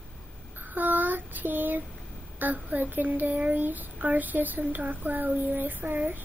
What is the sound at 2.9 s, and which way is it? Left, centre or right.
Speech, right.